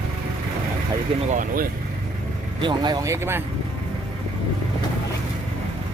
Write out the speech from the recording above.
ใครจะขึ้นมาก่อนอุ้ย นี่ของใครของเอ็กซ์ใช่ไหม